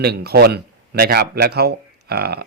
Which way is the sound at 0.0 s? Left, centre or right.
Right.